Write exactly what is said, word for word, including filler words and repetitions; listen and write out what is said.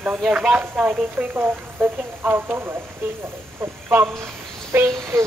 On your right side, people looking out over scenery. So from spring to